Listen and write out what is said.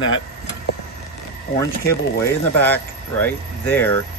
That orange cable way in the back right there.